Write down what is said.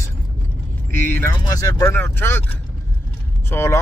Y le vamos a hacer burnout truck. So, lo